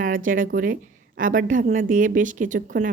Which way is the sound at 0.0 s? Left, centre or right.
Right.